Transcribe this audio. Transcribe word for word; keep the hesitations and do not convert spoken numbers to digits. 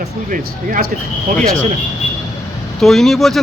Full range. এখানে আজকে ফগই আচ্ছা। আছে না। তো ইনি বলছেন।